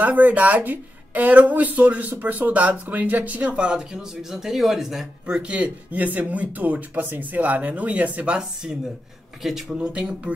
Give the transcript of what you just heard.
Na verdade, eram os soros de super soldados, como a gente já tinha falado aqui nos vídeos anteriores, né? Porque ia ser muito, tipo assim, sei lá, né? Não ia ser vacina. Porque, tipo, não tem por